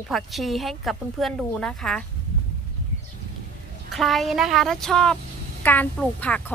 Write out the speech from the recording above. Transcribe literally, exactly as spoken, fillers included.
ผักชีให้กับเพื่อนๆดูนะคะ ใครนะคะถ้าชอบการปลูกผัก